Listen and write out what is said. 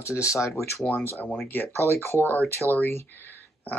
To decide which ones I want to get. Probably Core Artillery.